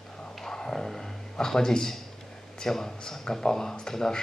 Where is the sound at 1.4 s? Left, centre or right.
Centre.